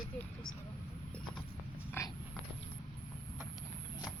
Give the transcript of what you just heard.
একটু সাবান।